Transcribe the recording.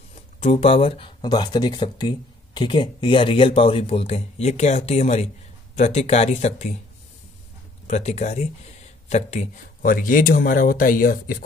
True power वास्तविक शक्ति, ठीक है, या रियल पावर भी बोलते हैं। ये क्या होती है हमारी प्रतिकारी शक्ति, प्रतिकारी शक्ति। और ये जो हमारा होता है यस, इसको।